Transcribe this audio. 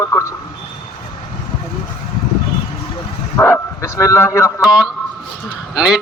করছি। বিসমিল্লাহির রহমান।